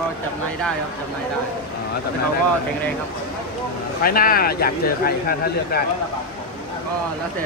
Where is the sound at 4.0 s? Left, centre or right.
Left.